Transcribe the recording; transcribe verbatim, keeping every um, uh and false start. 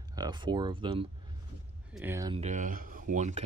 Uh, four of them, and uh, one.